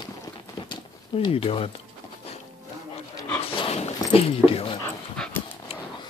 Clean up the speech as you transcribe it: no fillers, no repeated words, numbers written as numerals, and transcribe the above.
What are you doing? What are you doing?